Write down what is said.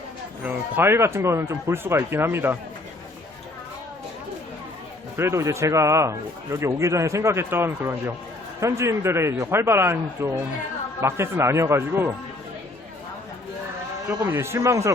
이런 과일 같은 거는 좀 볼 수가 있긴 합니다. 그래도 이제 제가 여기 오기 전에 생각했던 그런 이제 현지인들의 이제 활발한 좀 마켓은 아니어가지고 조금 이제 실망스럽.